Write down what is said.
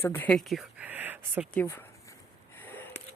Деяких сортів.